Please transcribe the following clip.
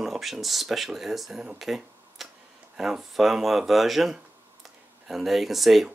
Options special it is, yeah, okay. And firmware version, and there you can see.